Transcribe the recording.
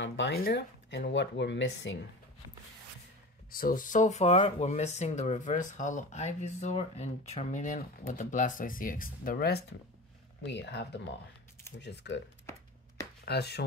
Our binder and what we're missing. So far we're missing the reverse holo Ivysaur and Charmeleon with the Blastoise EX. The rest, we have them all, which is good. As shown.